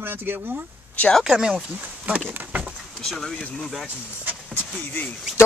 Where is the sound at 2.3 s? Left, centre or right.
Right.